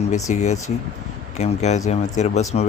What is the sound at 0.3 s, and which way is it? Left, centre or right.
Speech, left.